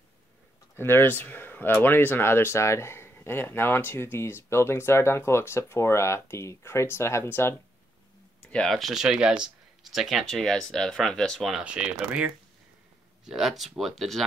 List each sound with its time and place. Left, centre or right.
0.7 s speech: left
8.4 s a sound: centre
8.7 s speech: centre
11.6 s speech: centre